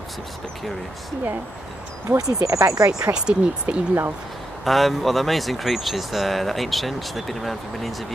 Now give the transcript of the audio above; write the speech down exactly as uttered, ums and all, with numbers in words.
It's just a bit curious. Yeah. What is it about great crested newts that you love? Um, well, they're amazing creatures. They're, they're ancient, they've been around for millions of